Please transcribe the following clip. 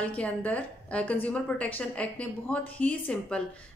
के अंदर consumer protection act ने बहुत ही सिंपल।